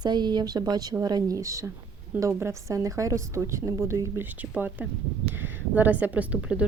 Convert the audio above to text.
Це її я вже бачила раніше. Добре, все, нехай ростуть, не буду їх більш чіпати. Зараз я приступлю до